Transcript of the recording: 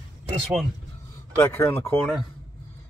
This one back here in the corner.